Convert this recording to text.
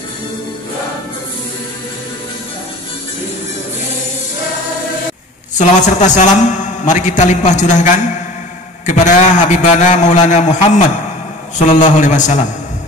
Salawat serta salam mari kita limpah curahkan kepada Habibana Maulana Muhammad Sallallahu Alaihi Wasallam.